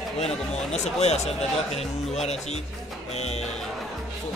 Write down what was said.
Bueno, como no se puede hacer tatuajes en un lugar así,